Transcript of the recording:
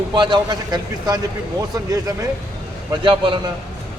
ఉపాధి అవకాశం కల్పిస్తా అని చెప్పి మోసం చేయడమే ప్రజాపాలన.